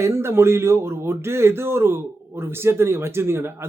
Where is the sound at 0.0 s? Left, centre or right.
Right.